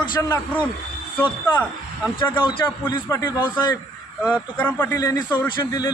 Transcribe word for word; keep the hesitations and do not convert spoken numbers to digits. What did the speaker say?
संरक्षण नाकारून स्वतः आमच्या गावच्या पोलीस पाटील भाऊसाहेब अ, तुकाराम पाटील यांनी संरक्षण दिलेले.